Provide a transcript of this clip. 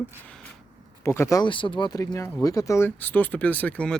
Покаталися 2-3 дня, викатали 100-150 км.